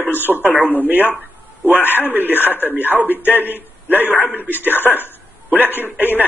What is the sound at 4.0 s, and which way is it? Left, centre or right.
A man's voice, left.